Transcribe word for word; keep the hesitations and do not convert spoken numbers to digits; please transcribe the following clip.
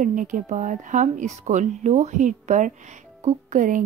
करने के बाद हम इसको लो हीट पर कुक करेंगे।